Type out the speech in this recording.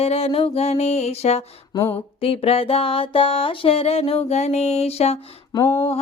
శరణు గణేశ, ముక్తి ప్రదాత శరణు గణేశ. మోహ.